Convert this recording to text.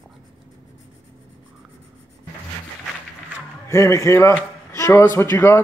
Hey, Michaela, show us what you got.